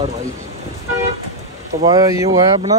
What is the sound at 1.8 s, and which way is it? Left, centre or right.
Speech, centre.